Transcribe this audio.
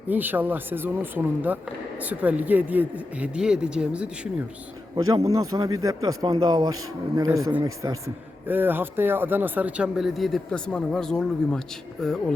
İnşallah sezonun sonunda Süper Lig'e hediye edeceğimizi düşünüyoruz. Hocam bundan sonra bir deplasman daha var. Neler söylemek istersin? Haftaya Adana Sarıçam Belediye deplasmanı var. Zorlu bir maç.